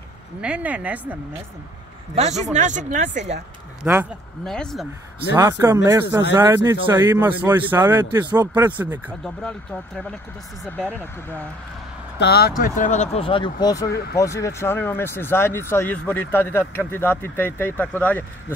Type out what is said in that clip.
Ne, ne znam, ne znam. Baš iz našeg naselja. Da. Ne znam. Svaka mesna zajednica ima svoj savet i svog predsednika. Pa dobro, ali to treba neko da se izabere, neko da... Tako je, treba da pošalju pozive članovima mesnih zajednica, izbori, tad i tad, kandidati te i te i tako dalje. Da.